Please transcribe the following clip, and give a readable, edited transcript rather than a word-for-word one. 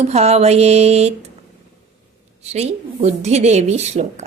ಭಾವಯೇತ್. ಶ್ರೀ ಬುದ್ಧಿದೇವಿ ಶ್ಲೋಕ.